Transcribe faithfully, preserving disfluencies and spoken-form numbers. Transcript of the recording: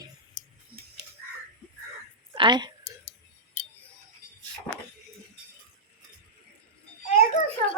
আয়।